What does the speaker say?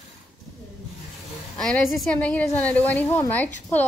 I know it's the same thing he doesn't want to do when he home, right? Pull